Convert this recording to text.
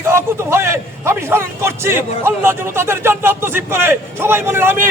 অকুত ভয়ে আমি স্মরণ করছি, আল্লাহ যেন তাদের জান্নাত নসিব করে। সবাই বলেন আমিন।